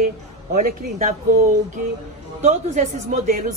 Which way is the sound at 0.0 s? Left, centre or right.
Right.